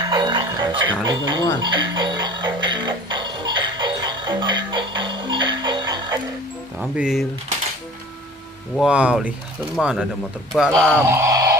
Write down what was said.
Keren sekali teman-teman. Kita ambil. Wow, lihat teman-teman, ada motor balap.